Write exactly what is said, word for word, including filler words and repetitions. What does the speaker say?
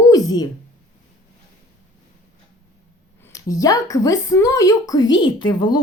Лузі, як весною квіти в лузі.